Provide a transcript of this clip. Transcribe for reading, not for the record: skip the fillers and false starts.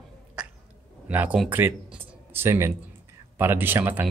Na concrete cement para di siya matanggal.